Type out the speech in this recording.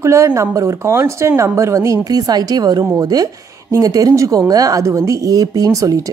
Number, ஒரு constant number வந்து increase ஆகிட்டே வரும்போது நீங்கள் தெரிஞ்சுக்கோங்க அது வந்து ஏபின்னு சொல்லிட்டு.